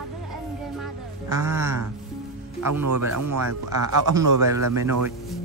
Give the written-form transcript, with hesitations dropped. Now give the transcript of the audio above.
À, ông nội và ông ngoại, ông nội và là mẹ nội.